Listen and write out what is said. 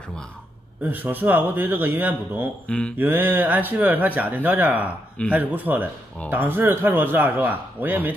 万啊？说实话，我对这个音乐不懂。因为俺媳妇儿她家庭条件啊还是不错的。当时她说值20万，我也没。